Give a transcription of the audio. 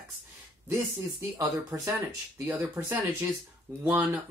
This is the other percentage. The other percentage is 1